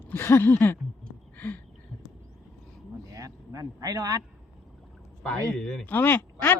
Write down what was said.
คันละ มันแดดนั่นไปแล้วอัด ไปดิเดี๋ยวนี่ เอาแม่อัด